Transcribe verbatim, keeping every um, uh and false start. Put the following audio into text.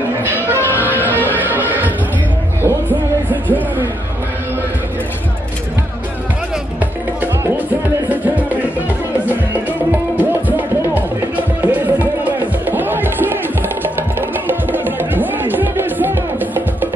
One time, ladies and gentlemen. One time, ladies and gentlemen. One time, come on. Ladies and gentlemen. High Chief. High Chief yourself.